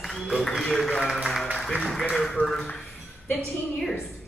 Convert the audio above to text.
But we have been together for 15 years.